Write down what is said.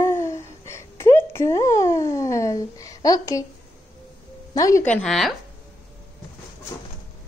Good girl. Okay. Now you can have.